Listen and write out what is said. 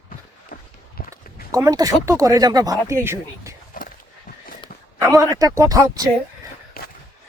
কমেন্টটা সত্য করে যে আমরা ভাড়াটিয়াই সৈনিক। আমার একটা কথা হচ্ছে,